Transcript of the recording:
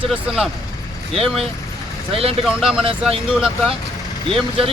హెచ్చరిస్తున్నాం. ఏమి సైలెంట్గా ఉండామనేసా హిందువులంతా? ఏమి జరిగి